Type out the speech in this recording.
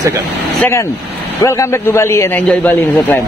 Second. Second. Welcome back to Bali and enjoy Bali, Mr. Clem.